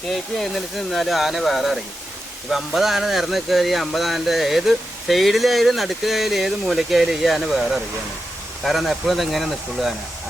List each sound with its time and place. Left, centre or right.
0.1 s speech: centre